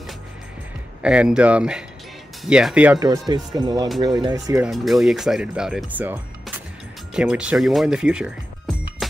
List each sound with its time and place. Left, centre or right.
1.0 s speech: centre
4.6 s speech: centre